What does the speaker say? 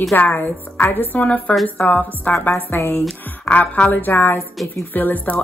You guys, I just want to first off start by saying I apologize if you feel as though